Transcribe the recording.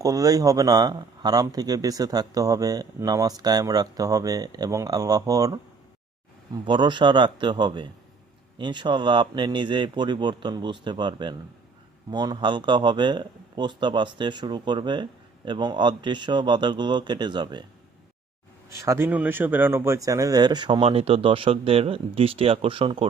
করলেই হবে না, হারাম থেকে বেঁচে থাকতে হবে, নামাজ কায়েম রাখতে হবে এবং আল্লাহর ভরসা রাখতে হবে। ইনশাআল্লাহ আপনি নিজেই পরিবর্তন বুঝতে পারবেন। মন হালকা হবে, প্রস্তাব আসতে শুরু করবে এবং অদৃশ্য বাধাগুলো কেটে যাবে। স্বাধীন 1992 চ্যানেলের সম্মানিত দর্শকদের দৃষ্টি আকর্ষণ।